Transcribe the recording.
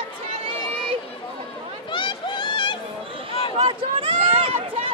Come on, Jordan!